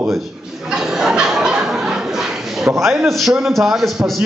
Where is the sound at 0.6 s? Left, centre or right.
Centre.